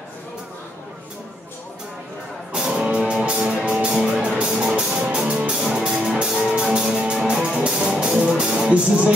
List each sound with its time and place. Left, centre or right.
2.5 s music: centre
3.8 s music: centre
5.5 s music: centre